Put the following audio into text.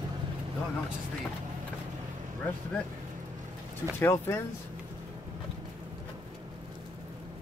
No, just the rest of it. Two tail fins.